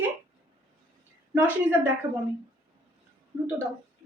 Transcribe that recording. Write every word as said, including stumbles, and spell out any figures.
নওশিন হিজাব দেখাবো আমি, দ্রুত দাও।